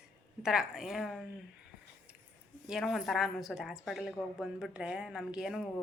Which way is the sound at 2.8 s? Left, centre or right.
Centre.